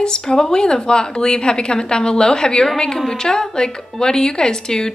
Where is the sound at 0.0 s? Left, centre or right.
Centre.